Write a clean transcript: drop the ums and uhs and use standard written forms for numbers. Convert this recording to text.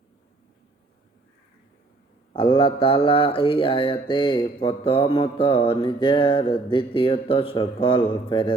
আল্লাহ তাআলা এই আয়াতে প্রথমত নিজের, দ্বিতীয়ত সকল।